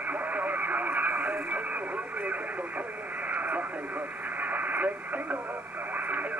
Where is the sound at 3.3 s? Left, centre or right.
Right.